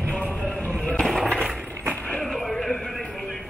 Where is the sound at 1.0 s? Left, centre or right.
Centre.